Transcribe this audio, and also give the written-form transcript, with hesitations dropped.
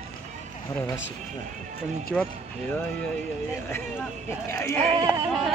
あららしい。こんにちは。いやいやいやいや。